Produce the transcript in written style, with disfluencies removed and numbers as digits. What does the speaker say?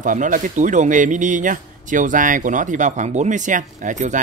Phẩm nó là cái túi đồ nghề mini nhá. Chiều dài của nó thì vào khoảng 40 cm. Đấy, chiều dài.